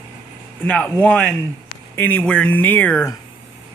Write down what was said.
Not one anywhere near.